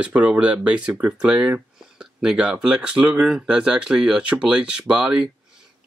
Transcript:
Just put over that basic Ric Flair. They got Lex Luger. That's actually a Triple H body.